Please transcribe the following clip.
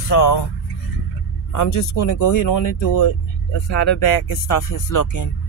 So I'm just going to go ahead on and do it. That's how the back and stuff is looking.